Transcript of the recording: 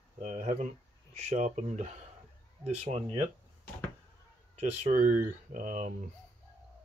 I haven't sharpened this one yet, just through